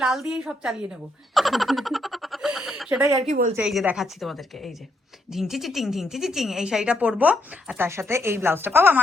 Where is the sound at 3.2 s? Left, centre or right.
Right.